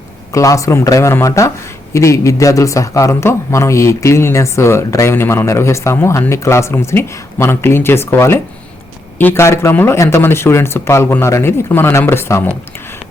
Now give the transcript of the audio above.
Class room drive అనమాట. ఇది విద్యార్థుల సహకారంతో మనం ఈ క్లీన్లీనెస్ డ్రైవ్ని మనం నిర్వహిస్తాము. అన్ని క్లాస్ రూమ్స్ని మనం క్లీన్ చేసుకోవాలి. ఈ కార్యక్రమంలో ఎంతమంది స్టూడెంట్స్ పాల్గొన్నారనేది ఇక్కడ మనం నెంబర్ ఇస్తాము.